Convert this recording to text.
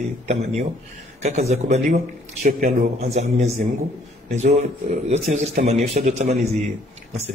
tamaniyo, kaka zakubaliwa, sho pia ndo handza ha Mwenyezi Mungu, nezo, zontsi nizo zitamaniyo, sha ndo tamani zi